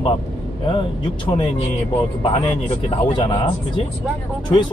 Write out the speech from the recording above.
막 6천엔이 뭐 만엔이 이렇게 나오잖아. 그지? 조회수.